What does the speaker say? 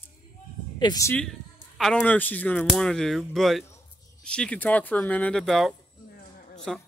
If she, I don't know if she's going to want to do, but she could talk for a minute about No, not really.